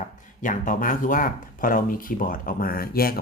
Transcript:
อย่างต่อมาก็คือว่าพอเรามีคีย์บอร์ดออกมาแยกออก